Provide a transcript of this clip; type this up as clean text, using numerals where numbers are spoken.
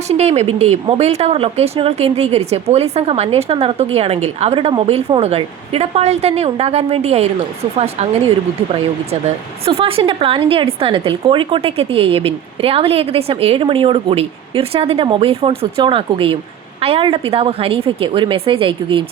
സുഫാഷിന്റെയും എബിന്റെയും mobile tower ലൊക്കേഷനുകൾ കേന്ദ്രീകരിച്ച് police സംഘം അന്വേഷണം നടത്തുകയാണെങ്കിൽ അവരുടെ മൊബൈൽ ഫോണുകൾ ഇടപ്പാളിൽ തന്നെ ഉണ്ടാകാൻ വേണ്ടിയായിരുന്നു സുഫാഷ് അങ്ങനെയൊരു ബുദ്ധി പ്രയോഗിച്ചത്. സുഫാഷിന്റെ പ്ലാനിന്റെ അടിസ്ഥാനത്തിൽ കോഴിക്കോട്ടേക്കെത്തിയ എബിൻ രാവിലെ ഏകദേശം 7 മണിയോടുകൂടി ഇർഷാദിന്റെ mobile phone switch on ആക്കുകയും അയാളുടെ പിതാവ് ഹനീഫയ്ക്ക് ഒരു മെസ്സേജ് അയക്കുകയും.